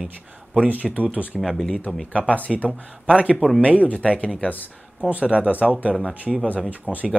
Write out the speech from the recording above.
Por institutos que me habilitam, me capacitam, para que por meio de técnicas consideradas alternativas a gente consiga